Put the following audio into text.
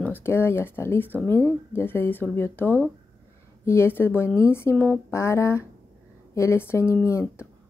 Nos queda, ya está listo, miren, ya se disolvió todo. Y este es buenísimo para el estreñimiento.